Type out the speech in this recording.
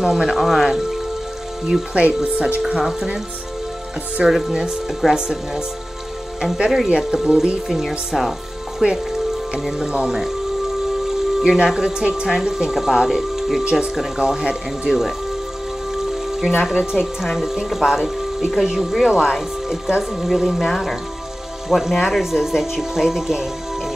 Moment on, you played with such confidence, assertiveness, aggressiveness, and better yet, the belief in yourself, quick and in the moment. You're not going to take time to think about it. You're just going to go ahead and do it. You're not going to take time to think about it because you realize it doesn't really matter. What matters is that you play the game and